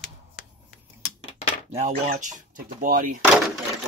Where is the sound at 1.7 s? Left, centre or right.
Right.